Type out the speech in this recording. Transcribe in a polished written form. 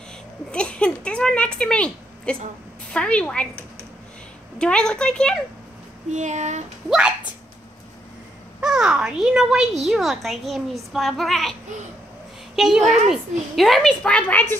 This one next to me. This furry one. Do I look like him? Yeah. What? Oh, you know what? You look like him, you spoiled brat. Yeah, you heard me. You heard me, spoiled brat. Just